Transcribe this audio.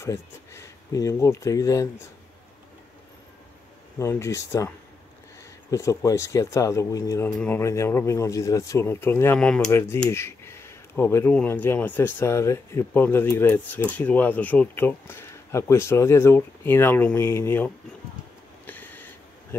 Perfetto, quindi un corto evidente non ci sta. Questo qua è schiattato, quindi non lo prendiamo proprio in considerazione. Torniamo per 10 o per 1, andiamo a testare il ponte di Graetz che è situato sotto a questo radiatore in alluminio.